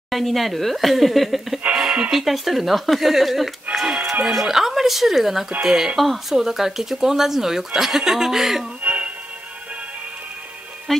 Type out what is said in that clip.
ーになる？リピーターしとるの？でもあんまり種類がなくて、そうだから結局同じのをよく食べる。はい。